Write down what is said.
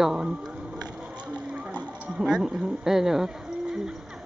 Gone. Mark? I know.